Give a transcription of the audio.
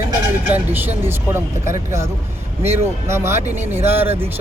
మీరు ఇట్లాంటి డిసిషన్ తీసుకోవడం కరెక్ట్ కాదు. మీరు నా మాటిని నిరాహార దీక్ష.